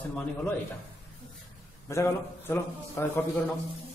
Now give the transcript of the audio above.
মানে হলো এটা। বোঝা গেল? চলো তাহলে কপি করে নাও।